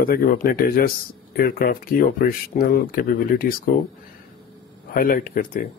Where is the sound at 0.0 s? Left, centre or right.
Left.